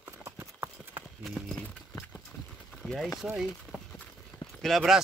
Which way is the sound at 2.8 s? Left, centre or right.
Left.